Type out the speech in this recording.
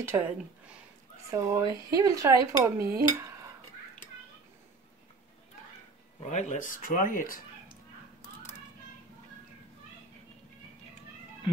Turn. So he will try for me. Right, let's try it.